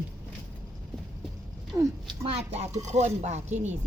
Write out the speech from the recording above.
มาจ้าทุกคนบาทที่นี่